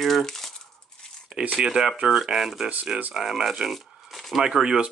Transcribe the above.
Here, AC adapter, and this is, I imagine, the micro USB.